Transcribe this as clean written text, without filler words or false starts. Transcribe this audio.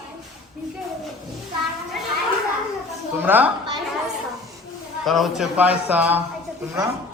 তোমরা? তারা হচ্ছে পায়সা। তোমরা?